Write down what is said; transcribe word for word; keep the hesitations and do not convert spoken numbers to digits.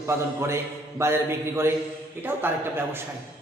উৎপাদন করে, বাজারে বিক্রি করে, এটাও তার একটা ব্যবসায়।